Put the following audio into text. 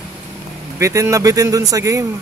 Bitin na bitin dun sa game.